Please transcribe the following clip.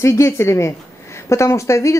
Свидетелями, потому что видят.